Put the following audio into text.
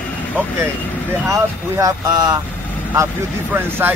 Okay, the house, we have a few different sizes.